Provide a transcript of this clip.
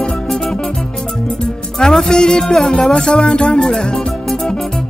Abafiiriddwa nga basaba ntambula.